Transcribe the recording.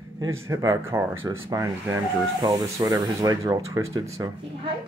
He's hit by a car, so his spine is damaged, or his pelvis, whatever. His legs are all twisted, so.